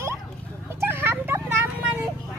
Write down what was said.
Itu ham taman.